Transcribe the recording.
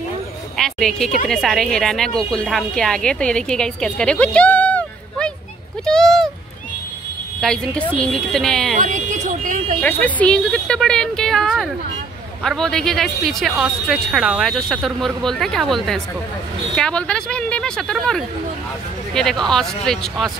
ऐसे देखिए कितने सारे हिरन है गोकुल धाम के आगे। तो ये देखिए गाइस कैसे करे गुच्चू गुच्चू। गाइस इनके सींग कितने हैं और एक के छोटे हैं, रश्मि सींग कितने बड़े हैं इनके यार। और वो देखिए गाइस पीछे ऑस्ट्रिच खड़ा हुआ है, जो शतुरमुर्ग बोलते हैं, क्या बोलते हैं इसको, क्या बोलते हैं रश्मि हिंदी में, शतुरमुर्ग। ये देखो ऑस्ट्रिच।